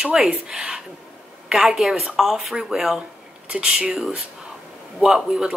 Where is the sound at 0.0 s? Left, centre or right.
Centre.